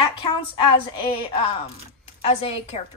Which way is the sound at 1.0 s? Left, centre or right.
Centre.